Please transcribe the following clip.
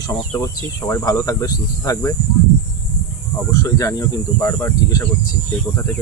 সমাপ্ত করছি। সবাই ভালো থাকবে, সুস্থ থাকবে। অবশ্যই জানিও কিন্তু, বারবার জিজ্ঞাসা করছি কে কোথা থেকে।